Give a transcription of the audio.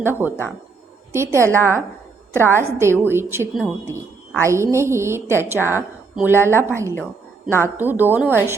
होता. ती त्याला त्रास देऊ इच्छित नव्हती. आईनेही त्याच्या मुलाला पाहिलं. नातू 2 वर्षांचा.